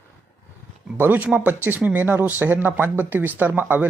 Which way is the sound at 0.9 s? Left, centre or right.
Right.